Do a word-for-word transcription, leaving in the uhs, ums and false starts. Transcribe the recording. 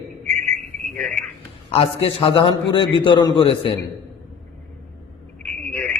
জি। আজকে শাহজাহানপুরে বিতরণ করেছেন। জি।